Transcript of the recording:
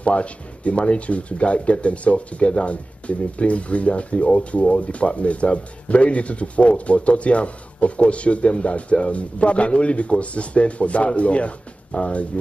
Patch. They managed to get themselves together, and they've been playing brilliantly all through all departments. Very little to fault, but Tottenham, of course, showed them that you can only be consistent for that long. You